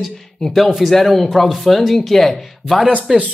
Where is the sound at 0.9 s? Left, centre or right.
Centre.